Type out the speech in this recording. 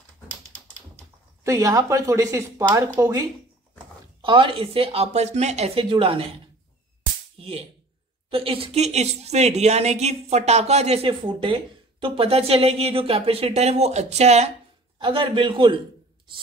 तो यहाँ पर थोड़ी सी स्पार्क होगी और इसे आपस में ऐसे जुड़ाने हैं ये। तो इसकी स्पीड यानी कि फटाका जैसे फूटे तो पता चले कि ये जो कैपेसिटर है वो अच्छा है। अगर बिल्कुल।